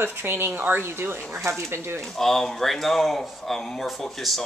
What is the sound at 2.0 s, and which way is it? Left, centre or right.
Speech, centre.